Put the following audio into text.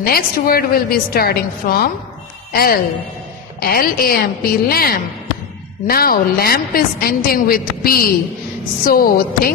Next word will be starting from L. L-A-M-P, lamp. Now lamp is ending with P. So think.